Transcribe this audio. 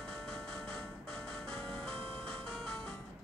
(no speech)